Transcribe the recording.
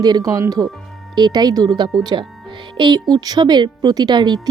গন্ধ, এটাই দুর্গাপূজা। এই উৎসবের প্রতিটা রীতি।